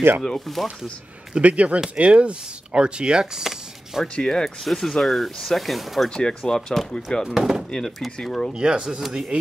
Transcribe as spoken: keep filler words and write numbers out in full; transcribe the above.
Yeah. The open boxes. The big difference is R T X. R T X. This is our second R T X laptop we've gotten in at P C World. Yes, this is the